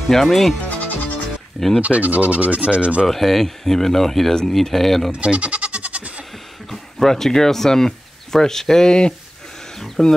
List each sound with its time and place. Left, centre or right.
0.1 s speech: centre
0.7 s music: left
1.8 s speech: right
3.1 s speech: centre
5.1 s goat: right
6.7 s speech: centre